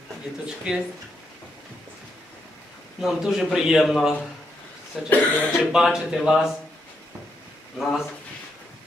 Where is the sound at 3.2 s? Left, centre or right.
Centre.